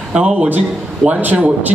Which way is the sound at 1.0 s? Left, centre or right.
Right.